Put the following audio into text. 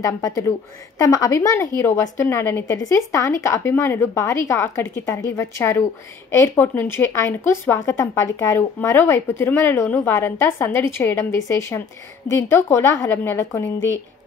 దంపతులు. తమ అభిమాన హీరో వస్తున్నాడని తెలిసి స్థానిక అభిమానులు భారీగా అక్కడికి తరలివచ్చారు. ఎయిర్పోర్ట్ నుంచే ఆయనకు స్వాగతం పలికారు. మరోవైపు తిరుమలలోనూ వారంతా సందడి చేయడం విశేషం. దీంతో కోలాహలం నెలకొనింది.